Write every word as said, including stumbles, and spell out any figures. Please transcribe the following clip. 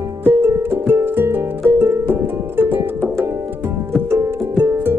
(no speech)